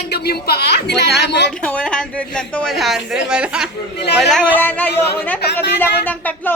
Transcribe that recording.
Langgam yung paa? Nilalamok? 100 lang, 100 lang to, 100. Wala, wala, wala na. Ayoko na. Pagkabila ko ng tatlo.